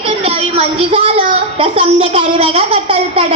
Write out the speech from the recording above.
फेकून द्यावी म्हणजे झालं. त्या समजे कॅरी बॅगा गट्टा.